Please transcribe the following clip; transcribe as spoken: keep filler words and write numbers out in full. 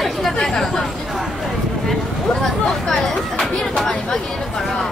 時間ないからな。だからどっかでビルとかに紛れるから。